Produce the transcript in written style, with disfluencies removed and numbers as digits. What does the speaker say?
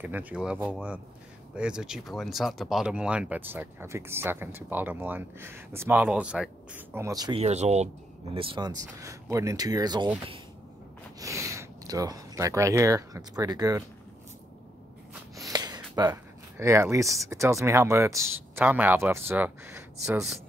An entry level one. But it's a cheaper one. It's not the bottom line, but it's like, I think it's second to bottom line. This model is like almost 3 years old, and this phone's more than 2 years old. So, like right here, it's pretty good. But hey, at least it tells me how much time I have left. So it says